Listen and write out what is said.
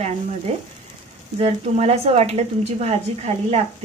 पॅनमध्ये जर तुम्हाला असं वाटलं तुमची भाजी खाली लागते.